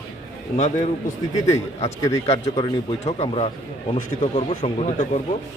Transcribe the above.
ওনাদের উপস্থিতিতেই আজকের এই কার্যকারিণী বৈঠক আমরা অনুষ্ঠিত করব, সংগঠিত করব।